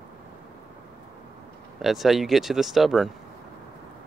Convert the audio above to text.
That's how you get to the stubborn.